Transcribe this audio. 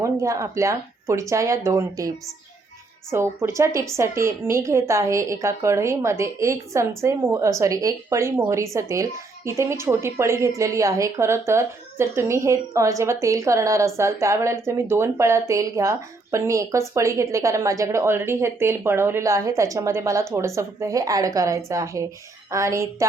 घ्या आपल्या पुढच्या या दोन टिप्स. सो पुढच्या टिप्ससाठी मी घेत आहे एका कढईमध्ये एक चमचे सॉरी, एक पळी मोहरीचं तेल. इथे मी छोटी पळी घेतलेली आहे. खरं तर जर तुम्ही हे जेव्हा तेल करणार असाल त्यावेळेला तुम्ही 2 पळ्या तेल घ्या, पण मी एकच पळी घेतले कारण माझ्याकडे ऑलरेडी हे तेल बनवलेलं आहे, त्याच्यामध्ये मला थोडंसं फक्त हे ॲड करायचं आहे. आणि त्या